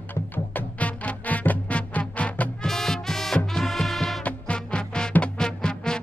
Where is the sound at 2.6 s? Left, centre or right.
Centre.